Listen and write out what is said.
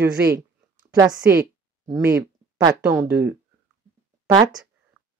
Je vais placer mes pâtons de pâte.